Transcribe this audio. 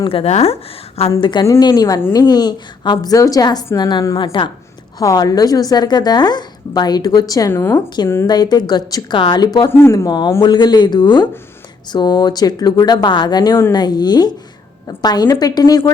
కదా, అందుకని నేను ఇవన్నీ అబ్జర్వ్ చేస్తున్నాను అనమాట. హాల్లో చూసారు కదా, బయటకు వచ్చాను. కింద అయితే గచ్చు కాలిపోతుంది, మామూలుగా లేదు. సో చెట్లు కూడా బాగానే ఉన్నాయి. పైన పెట్టినవి కూడా.